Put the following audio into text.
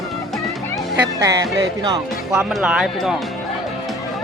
แทบแตกเลยพี่น้อง ความมันหลายพี่น้อง.